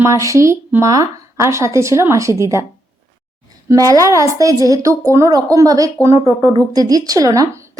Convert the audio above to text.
মাসি, মা আর সাথে ছিল মাসি দিদা। মেলা রাস্তায় যেহেতু কোনো রকমভাবে কোনো টোটো ঢুকতে দিচ্ছিল না,